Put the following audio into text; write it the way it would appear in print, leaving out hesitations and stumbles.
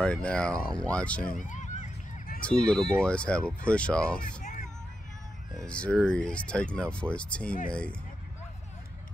Right now, I'm watching two little boys have a push off, and Zuri is taking up for his teammate.